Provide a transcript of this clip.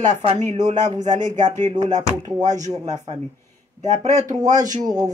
La famille, l'eau là, vous allez garder l'eau là pour 3 jours, la famille. D'après 3 jours,